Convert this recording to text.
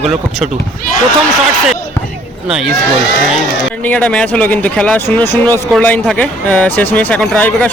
খুব ছোট। প্রথম shot, nice goal, nice goal. একটা ম্যাচ হলো, কিন্তু খেলা 0-0 স্কোর লাইন থাকে। শেষমেশ এখন ট্রাইব্রেকার।